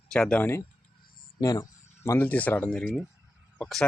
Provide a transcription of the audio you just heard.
చేద్దామని నేను మందులు తీసుకురావడం జరిగింది. ఒకసారి.